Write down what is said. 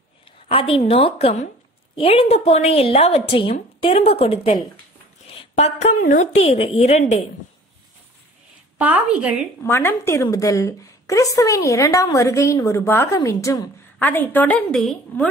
அதன் நோக்கம் எழுந்து போன எல்லாவற்றையும் திரும்ப கொடுத்தல். பக்கம் 102. பாவிகள் மனம் திரும்புதல் கிறிஸ்துவின் இரண்டாம் வருகையின் ஒரு பாகம் என்றும் அதைத் தொடர்ந்து முழு